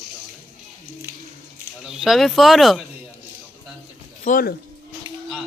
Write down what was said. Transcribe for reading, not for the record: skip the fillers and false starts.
Swamy phone. Phone.